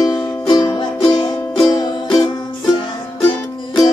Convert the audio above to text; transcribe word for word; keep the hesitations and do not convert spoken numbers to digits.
慌てんぼうのサンタク。